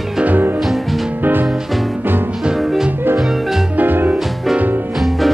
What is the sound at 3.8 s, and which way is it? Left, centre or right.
Music, right.